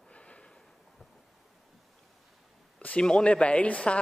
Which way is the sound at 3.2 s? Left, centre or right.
Left.